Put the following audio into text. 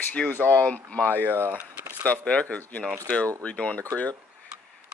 Excuse all my stuff there, because, you know, I'm still redoing the crib.